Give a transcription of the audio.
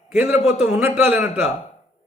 కేంద్ర ప్రభుత్వం ఉన్నట్టా లేనట్టా?